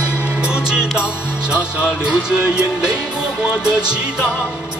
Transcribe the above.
不知道，傻傻流着眼泪，默默的祈祷。